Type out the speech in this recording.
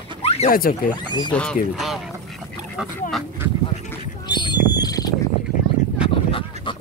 Yeah, it's okay. You just give it.